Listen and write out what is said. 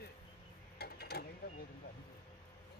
냉장고 거 아니지?